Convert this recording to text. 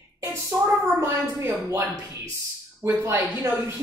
It sort of reminds me of One Piece, with like, you know, you